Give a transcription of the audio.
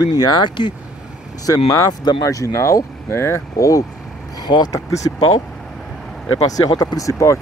Nyack, semáforo da Marginal, né? Ou rota principal. É para ser a rota principal.